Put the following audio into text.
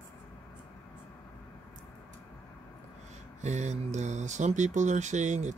And some people are saying it